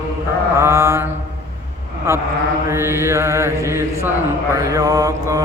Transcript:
Appiyehi sampayogo